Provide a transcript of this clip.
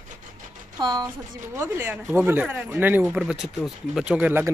हाँ सच्ची, वो भी ले आना। वो भी ले। नहीं, ऊपर बच्चे तो बच्चों के अलग।